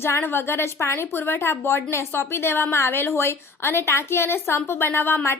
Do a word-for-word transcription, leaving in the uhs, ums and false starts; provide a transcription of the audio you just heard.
જાણ વગર જ પાણી પુરવઠા બોર્ડને સોંપી દેવામાં આવેલ હોય અને ટાંકી અને સંપ બનાવવા માટે.